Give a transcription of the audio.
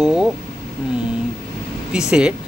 Preset.